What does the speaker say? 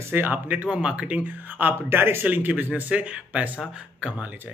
से आप network marketing, आप डायरेक्ट सेलिंग के बिजनेस से पैसा कमा ले जाएंगे।